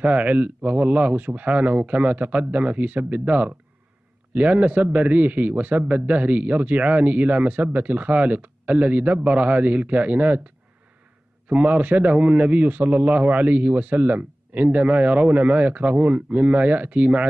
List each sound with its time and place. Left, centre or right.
0.0 s a man's voice: right